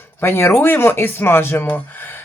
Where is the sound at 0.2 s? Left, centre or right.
Left.